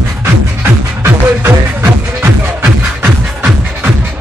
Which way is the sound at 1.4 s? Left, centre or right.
Right.